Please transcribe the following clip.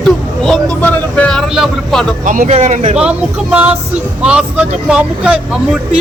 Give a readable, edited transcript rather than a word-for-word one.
ഒന്നും പറയല, വേറെ ലെവൽ പടം. മമ്മൂക്ക എങ്ങനെ ഉണ്ടായിരുന്നു? മമ്മൂക്ക മാസ് മാസ് എന്ന് വെച്ചാൽ മമ്മൂക്ക മമ്മൂട്ടി.